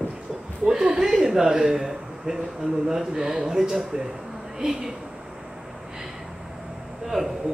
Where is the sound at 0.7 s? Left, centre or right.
Centre.